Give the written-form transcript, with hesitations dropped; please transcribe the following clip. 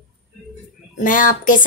मैं आपके।